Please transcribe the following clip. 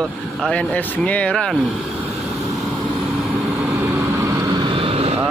ANS Ngeran.